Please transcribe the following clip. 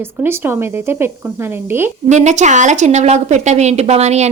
చేసుకుని స్టవ్ మీద అయితే పెట్టుకుంటున్నానండి. నిన్న చాలా చిన్న వ్లాగ్ పెట్టావేంటి భవానీ?